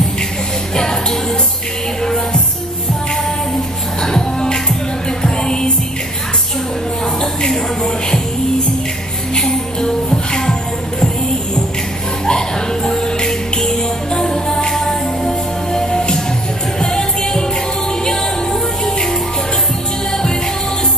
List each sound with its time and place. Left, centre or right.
4.0 s music: left
7.5 s music: centre
9.8 s music: left
12.3 s music: left